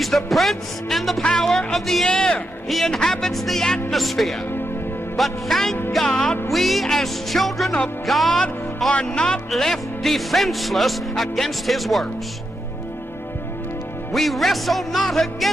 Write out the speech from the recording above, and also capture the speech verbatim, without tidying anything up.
He's the prince and the power of the air. He inhabits the atmosphere. But thank God, we as children of God are not left defenseless against his works. We wrestle not against